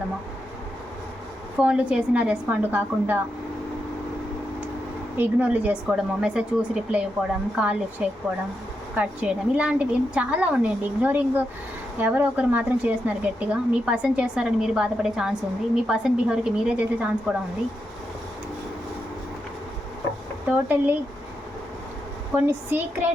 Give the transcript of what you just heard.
ఫోన్లు చేసినా రెస్పాండ్ కాకుండా ఇగ్నోర్లు చేసుకోవడము, మెసేజ్ చూసి రిప్లై ఇవ్వకపోవడం, కాల్ లిఫ్ట్ చేయకపోవడం, కట్ చేయడం, ఇలాంటివి చాలా ఉన్నాయండి. ఇగ్నోరింగ్ ఎవరో ఒకరు మాత్రం చేస్తున్నారు గట్టిగా. మీ పర్సన్ చేస్తారని మీరు బాధపడే ఛాన్స్ ఉంది. మీ పర్సన్ బిహేవియర్కి మీరే చేసే ఛాన్స్ కూడా ఉంది. టోటల్లీ కొన్ని సీక్రెట్.